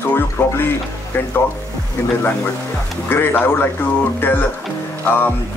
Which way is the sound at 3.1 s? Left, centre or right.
Left.